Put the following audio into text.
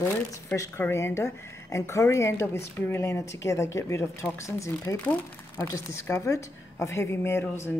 Birds, fresh coriander, and coriander with spirulina together get rid of toxins in people. I've just discovered of heavy metals and